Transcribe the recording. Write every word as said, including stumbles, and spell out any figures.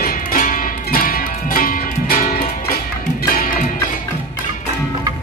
(no speech)